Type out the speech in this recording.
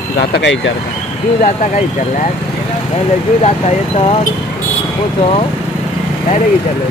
जाता काय विचारता? जीव जाता काय विचारल्यास? नाही, जीव जाता येतं पोचव डायरेक्ट विचारलं.